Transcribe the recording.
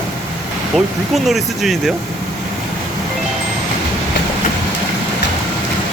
거의 불꽃놀이 수준인데요?